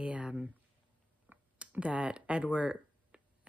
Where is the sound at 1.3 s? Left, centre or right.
Right.